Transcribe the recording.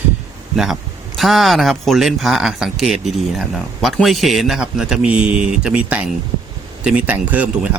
นะครับ ถ้านะครับคนเล่นพระอ่ะสังเกตดีๆนะครับนะวัดห้วยเขนนะครับจะมีแต่งเพิ่มถูกไหมครับ